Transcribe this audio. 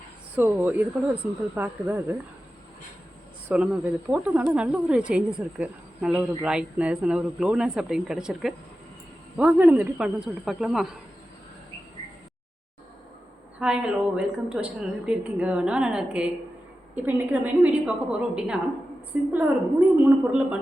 So இது போல் ஒரு simple bag தான் இது. ஸோ நம்ம இது போட்டதுனால நல்ல ஒரு சேஞ்சஸ் இருக்குது, நல்ல ஒரு பிரைட்னஸ், நல்ல ஒரு க்ளோனஸ் அப்படின்னு கிடச்சிருக்கு. வாங்க நம்ம எப்படி பண்ணுறோம்னு சொல்லிட்டு பார்க்கலாமா? Hi, hello, welcome to channel. எப்படி இருக்கீங்க? நான் நல்லா இருக்கேன். இப்போ இன்றைக்கி நம்ம என்ன வீடியோ பார்க்க போகிறோம் அப்படின்னா, சிம்பிளாக ஒரு மூணே மூணு பொருளை.